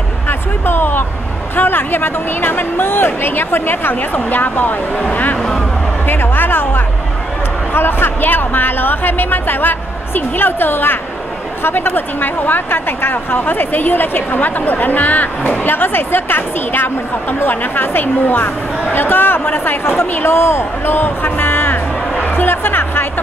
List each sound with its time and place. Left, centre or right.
0.3 s music: left
1.5 s speech: left
6.0 s music: left
7.7 s speech: left
22.2 s music: left